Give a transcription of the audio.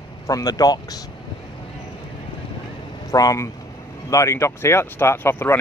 From the docks, from loading docks here, it starts off the running.